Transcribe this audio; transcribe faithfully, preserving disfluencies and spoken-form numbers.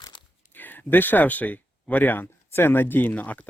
Дешевший варіант — це надійна.